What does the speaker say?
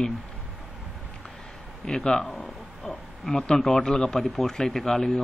ఇక మొత్తం టోటల్గా 10 పోస్టులు అయితే ఖాళీగా.